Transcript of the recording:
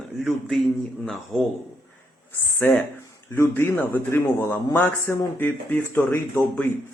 Людині на голову. Все. Людина витримувала максимум 1,5 доби.